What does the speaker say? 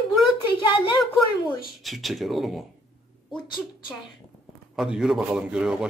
Burada tekerler koymuş. Çift çeker oğlum o. O çift çeker. Hadi yürü bakalım göreve.